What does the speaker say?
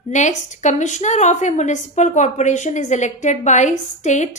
Next, commissioner of a municipal corporation is elected by state